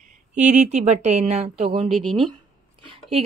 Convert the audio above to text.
ಈ ರೀತಿ ಬಟ್ಟೆಯನ್ನು ತೊಗೊಂಡಿದ್ದೀನಿ. ಈಗ.